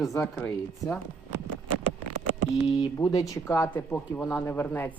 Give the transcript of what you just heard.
Закриється і буде чекати, поки вона не вернеться.